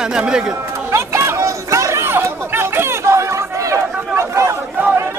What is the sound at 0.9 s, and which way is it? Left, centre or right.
Chatter, right.